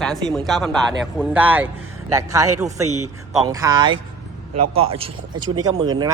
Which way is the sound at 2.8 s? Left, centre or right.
Right.